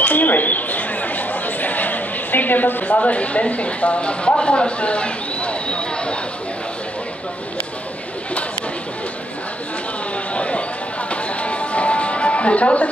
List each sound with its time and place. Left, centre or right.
0.0 s chatter: left
3.0 s speech: left
10.3 s a sound: left
11.1 s music: left